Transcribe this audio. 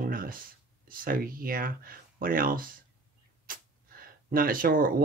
Us. So yeah, what else? Not sure.